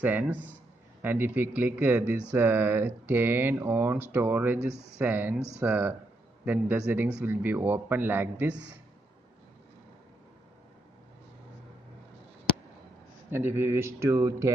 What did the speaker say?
Sense, and if we click this turn on storage sense, then the settings will be open like this. And if you wish to turn